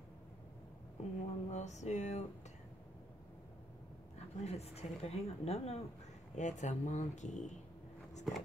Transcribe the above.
One little suit. I believe it's a teddy bear. Hang on. No, no. It's a monkey. It's got